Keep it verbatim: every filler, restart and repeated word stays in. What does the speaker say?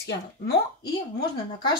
Но и можно на каждый.